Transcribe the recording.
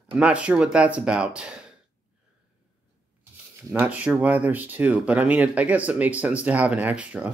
I'm not sure what that's about. Not sure why there's two, but I mean, I guess it makes sense to have an extra.